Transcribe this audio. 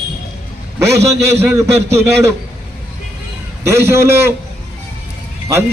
మోసం చేసిన పరిస్థితి ఈనాడు దేశంలో.